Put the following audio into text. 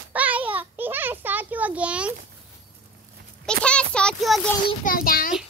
Fire! Behind I shot you again. Because I shot you again, you fell down.